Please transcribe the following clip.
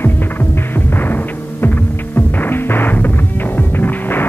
(no speech)